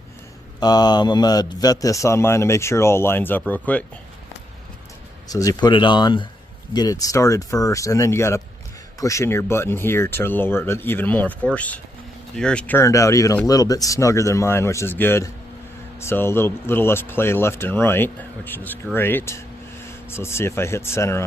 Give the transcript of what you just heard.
I'm gonna vet this on mine to make sure it all lines up real quick. So as you put it on, get it started first, and then you gotta push in your button here to lower it even more, of course. So yours turned out even a little bit snugger than mine, which is good. So a little less play left and right, which is great. So let's see if I hit center on.